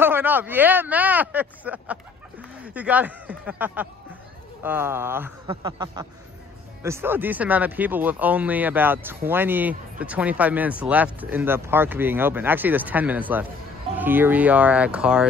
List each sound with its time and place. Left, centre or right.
0.0 s speech: centre